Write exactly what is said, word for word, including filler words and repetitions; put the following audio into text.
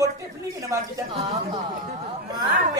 ଟିଫିନି କିନେ ବାଜିଟା। ମା।